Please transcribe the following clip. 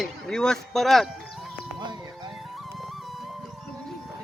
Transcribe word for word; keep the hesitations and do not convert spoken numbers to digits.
Reverse परत.